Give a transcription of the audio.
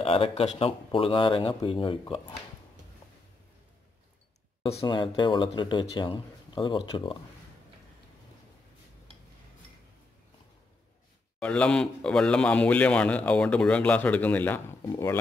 അരക്കഷ്ണം പുളിനാരങ്ങ പിഴിഞ്ഞൊഴിക്കുക. നേരത്തെ വെള്ളത്തിലിട്ട് വെച്ചാണ്, അത് കുറച്ചിടുക. വെള്ളം അമൂല്യമാണ്, അതുകൊണ്ട് മുഴുവൻ ഗ്ലാസ് എടുക്കുന്നില്ല. വെള്ളം.